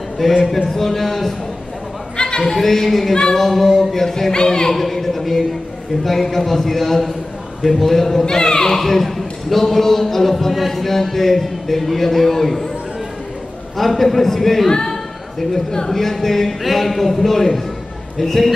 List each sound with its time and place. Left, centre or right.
0.2 s a man's voice: centre
2.1 s a sound: left
2.4 s a man's voice: centre
8.3 s speech: left
8.7 s a man's voice: centre
13.7 s a man's voice: centre
14.7 s a sound: left
15.9 s a man's voice: centre